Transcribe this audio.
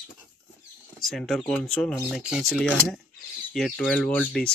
Centre console हमने खींच लिया है। ये 12 वोल्ट DC।